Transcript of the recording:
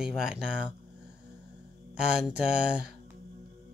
Right now. And